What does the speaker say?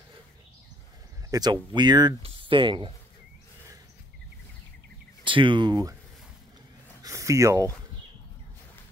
It's a weird thing to feel.